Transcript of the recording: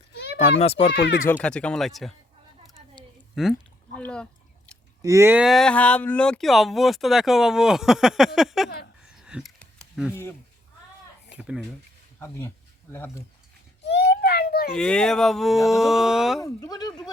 5 মাস পর পোলট্রির ঝোল খাচ্ছে, কেমন লাগছে? হুম। ভালো। এ হাবলো কি অবস্থা দেখো বাবু। খেপে নেই। হাত দিয়ে হাত দিয়ে। এ বাবু।